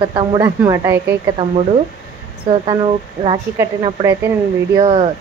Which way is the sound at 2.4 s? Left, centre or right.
Right.